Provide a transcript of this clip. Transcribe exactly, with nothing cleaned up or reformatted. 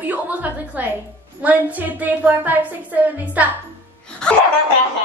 You almost got the clay. One, two, three, four, five, six, seven, eight, stop.